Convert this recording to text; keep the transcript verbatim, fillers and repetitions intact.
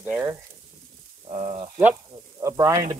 There. Uh, Yep. Uh, Brian.